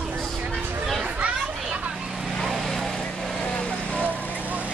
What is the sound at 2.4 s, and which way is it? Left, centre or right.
Vehicle, centre.